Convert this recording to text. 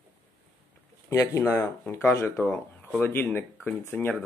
Як Інна каже, то холодильник, кондиціонер.